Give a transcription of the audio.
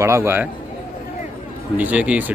बड़ा हुआ है। नीचे की।